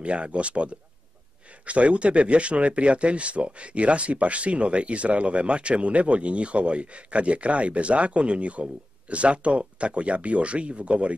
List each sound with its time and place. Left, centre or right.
0.0 s speech: right